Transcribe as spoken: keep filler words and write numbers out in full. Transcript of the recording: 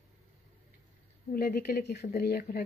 ولادي كاين اللي كيفضل ياكل.